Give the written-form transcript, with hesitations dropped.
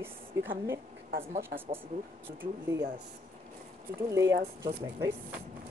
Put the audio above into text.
You can make as much as possible to do layers. To do layers just like this.